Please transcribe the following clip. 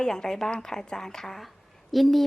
อย่างไรบ้างคะอาจารย์คะ ยินดี